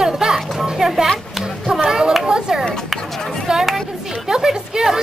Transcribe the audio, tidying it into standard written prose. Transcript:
To the back. Here, back. Come on up a little closer so everyone can see. Feel free to scoot up.